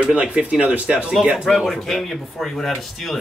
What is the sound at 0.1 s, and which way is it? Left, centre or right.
Speech, right.